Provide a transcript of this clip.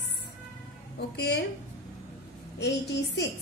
Okay, 86.